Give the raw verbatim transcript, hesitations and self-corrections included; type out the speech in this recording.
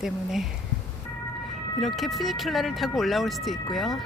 때문에 이렇게 푸니큘라를 타고 올라올 수도 있고요.